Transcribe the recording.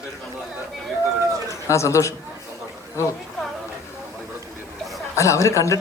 ആ സന്തോഷം. ഓ അല്ല, അവര് കണ്ടിട്ട്.